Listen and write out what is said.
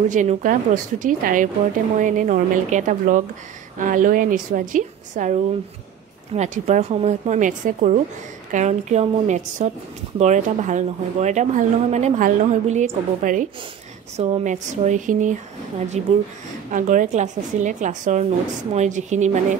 যেনেকুৱা প্ৰস্তুতি, তাৰে ওপৰতে মই এনেই নৰ্মেলকৈ এটা ব্লগ লৈ আনিছোঁ আজি। আৰু ৰাতিপুৱাৰ সময়ত মই মেথছে কৰোঁ, কাৰণ কিয় মই মেথছত বৰ এটা ভাল নহয়, বৰ এটা ভাল নহয় মানে ভাল নহয় বুলিয়ে ক'ব পাৰি। চ' মেথছৰ এইখিনি যিবোৰ আগৰে ক্লাছ আছিলে, ক্লাছৰ নোটছ মই যিখিনি মানে।